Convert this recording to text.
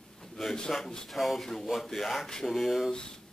The sentence tells you what the action is.